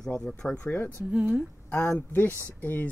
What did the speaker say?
Rather appropriate. Mm-hmm. And this is